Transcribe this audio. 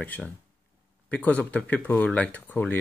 Because of the people like to call it.